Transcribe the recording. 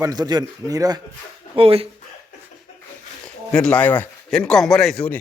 วันสดชื่น นี่เด้อ โอ้ย เงือดไหลว่ะ เห็นกล้องบ่ได้สูนี่